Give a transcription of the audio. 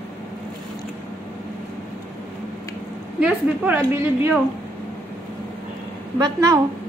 Yes, before I believe you. But now,